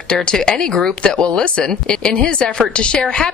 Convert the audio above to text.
To any group that will listen in his effort to share happiness.